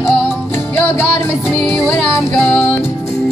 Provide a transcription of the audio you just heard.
Oh, you're gonna miss me when I'm gone.